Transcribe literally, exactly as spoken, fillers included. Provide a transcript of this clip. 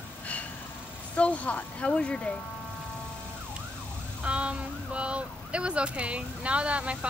So hot. How was your day? Um, well, it was okay. Now that my father